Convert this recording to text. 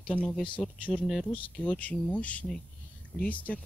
Это новый сорт черный русский, очень мощный. Листья.